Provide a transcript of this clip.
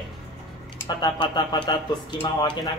パタパタパタっと隙間を空けなが